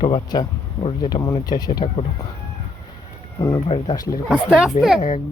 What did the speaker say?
বাচ্চা, ওর যেটা মনে চায় সেটা করুক। অন্য বাড়িতে আসলে এরকম আস্তে আস্তে। এক।